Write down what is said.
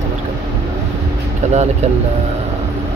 تبارك الله. كذلك.